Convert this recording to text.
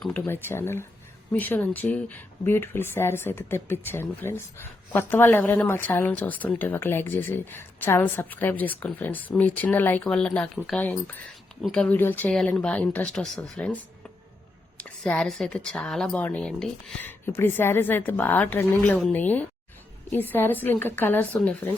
To my channel. Meesho నుంచి beautiful saris అయితే తెప్పించాను ఫ్రెండ్స్. కొత్త వాళ్ళు ఎవరైనా మా ఛానల్ చూస్తుంటే ఒక లైక్ చేసి ఛానల్ సబ్స్క్రైబ్ చేసుకోండి ఫ్రెండ్స్. మీ చిన్న లైక్ వల్ల నాకు ఇంకా ఇంకా వీడియోలు చేయాలని బాగా ఇంట్రెస్ట్ వస్తుంది ఫ్రెండ్స్. శారీస్ అయితే చాలా బాగున్నాయండి. ఇప్పుడు ఈ శారీస్ అయితే బాగా ట్రెండింగ్లో ఉన్నాయి. ఈ శారీస్లో ఇంకా కలర్స్ ఉన్నాయి ఫ్రెండ్స్.